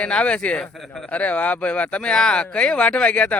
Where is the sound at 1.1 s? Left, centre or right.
Centre.